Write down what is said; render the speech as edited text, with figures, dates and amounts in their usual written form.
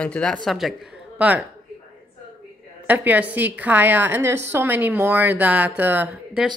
Into that subject, but FBRC, Kaya, and there's so many more that there's